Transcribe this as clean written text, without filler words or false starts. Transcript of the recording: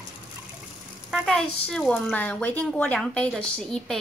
大概是我们微电锅量杯的11倍。